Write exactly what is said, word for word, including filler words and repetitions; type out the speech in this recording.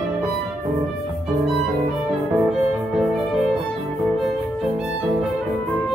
(no speech)